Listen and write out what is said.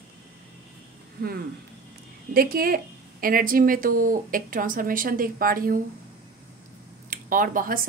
देखिए एनर्जी में तो एक ट्रांसफॉर्मेशन देख पा रही हूँ और बहुत।